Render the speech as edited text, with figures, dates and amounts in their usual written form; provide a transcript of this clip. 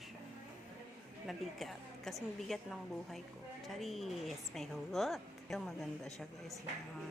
Mabigat. Kasing bigat ng buhay ko. Charis, may hugot. Ito maganda siya, guys. Yan.